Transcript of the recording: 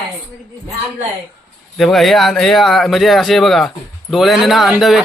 ते बघा, हे म्हणजे असे बघा, डोळ्याने ना अंध.